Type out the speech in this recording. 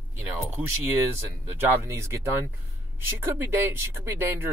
You know, who she is and the job that needs to get done. She could be dangerous.